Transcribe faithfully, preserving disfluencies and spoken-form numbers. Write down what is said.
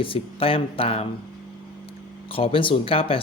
สิบแต้มตาม ขอเป็น ศูนย์เก้าแปด